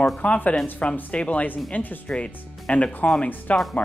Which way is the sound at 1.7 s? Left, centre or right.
Left.